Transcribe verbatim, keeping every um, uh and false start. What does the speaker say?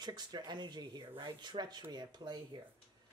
Trickster energy here, right? Treachery at play here.